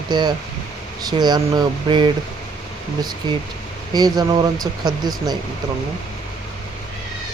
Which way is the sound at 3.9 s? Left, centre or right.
Centre.